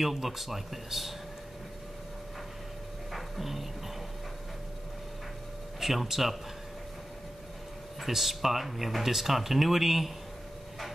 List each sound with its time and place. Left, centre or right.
0.0 s speech: centre
3.1 s music: centre
5.8 s speech: centre
8.0 s speech: centre